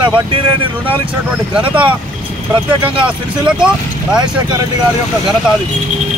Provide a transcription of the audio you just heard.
వడ్డీ లేని రుణాలు ఇచ్చినటువంటి ఘనత ప్రత్యేకంగా సిరిసిల్లకు రాజశేఖర రెడ్డి గారి యొక్క ఘనత అది.